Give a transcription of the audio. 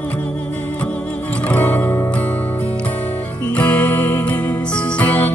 Yesus yang